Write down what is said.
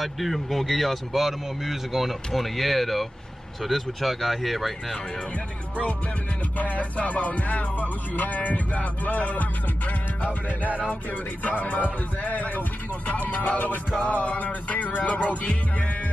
I do, I'm gonna get y'all some Baltimore music on the year though. So this what y'all got here right now, yo. That niggas broke, living in the past. Talk about now, fuck what you had. You got blood, some grams. Other than that, I don't care what they talking about. His ass. Like a week, we gon' stop him out of his car. Lil' bro, yeah.